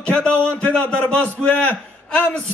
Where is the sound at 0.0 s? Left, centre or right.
Left.